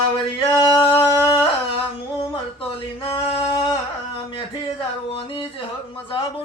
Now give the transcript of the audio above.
વરિયા હું મરતો લીના મેઠી જારવોની જ મજા.